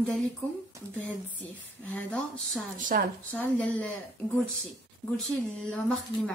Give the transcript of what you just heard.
نبدا لكم بهاد الزيف هذا، شال. شال. شال ديال غوتشي، غوتشي la marque اللي.